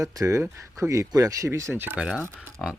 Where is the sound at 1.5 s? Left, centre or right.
Right.